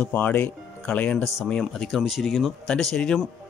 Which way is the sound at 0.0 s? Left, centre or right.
Left.